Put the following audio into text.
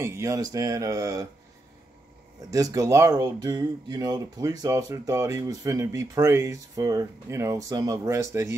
You understand? This Galaro dude, you know, the police officer thought he was finna be praised for, you know, some arrest that he